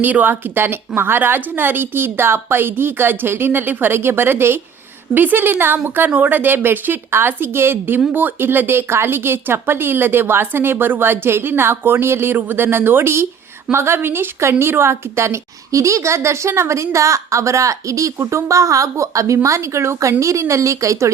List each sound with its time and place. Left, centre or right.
0.0 s a woman's voice: right